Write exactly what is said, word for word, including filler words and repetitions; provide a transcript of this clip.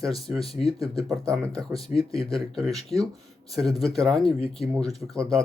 Міністерстві освіти, в департаментах освіти і директори шкіл, серед ветеранів, які можуть викладати.